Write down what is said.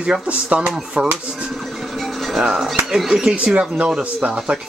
You have to stun them first. In case you haven't noticed that. Like,